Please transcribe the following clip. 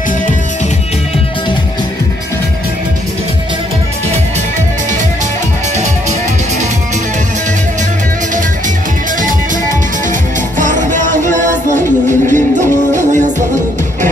Karda beyazlanır, gün doğan ayazlanır.